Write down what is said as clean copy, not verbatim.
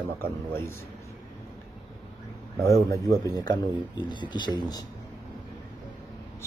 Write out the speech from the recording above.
KANU ni waizi, na wewe unajua penye KANU ilifikisha nchi.